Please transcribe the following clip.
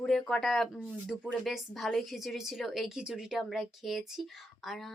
দুপুরে বেশ ভালোই খিচুড়ি ছিল, এই খিচুড়িটা আমরা খেয়েছি। আর।